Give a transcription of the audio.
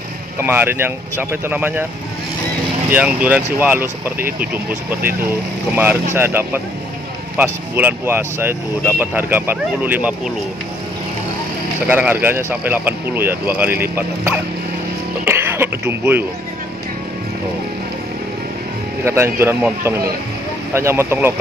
Kemarin yang siapa itu namanya? Yang durian Siwalu seperti itu, jumbo seperti itu. Kemarin saya dapat pas bulan puasa itu dapat harga 40-50. Sekarang harganya sampai 80 ya, dua kali lipat. Jumbo itu. Oh. Ini katanya durian montong ini. Hanya montong lokal.